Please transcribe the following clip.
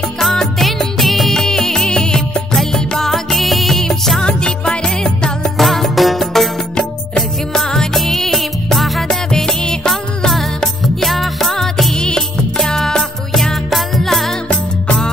കാത്തെന്റെ കൽബാകെ ശാന്തി പരത്തല്ലാ. റഹ്മാനേ അഹദവനേ അല്ലാഹ്, യാ ഹാദി യാ ഹു യാ അല്ലാഹ്.